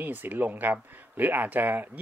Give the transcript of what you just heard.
นี้สินลงครับ หรืออาจจะ